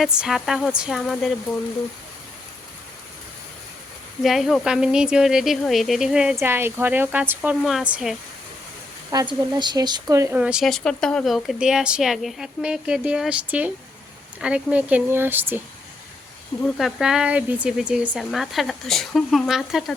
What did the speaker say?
ছাতা হচ্ছে আমাদের বন্ধু। যাই হোক, আমি নিজেও রেডি হয়ে যাই, ঘরেও কাজকর্ম আছে, কাজগুলো শেষ করতে হবে। ওকে দিয়ে আসি আগে, এক মেয়েকে দিয়ে আসছি, আরেক মেয়েকে নিয়ে আসছি। বুরকা প্রায় ভিজে ভিজে গেছে, আর মাথাটা।